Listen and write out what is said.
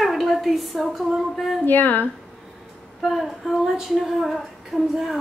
I would let these soak a little bit. Yeah. But I'll let you know how it comes out.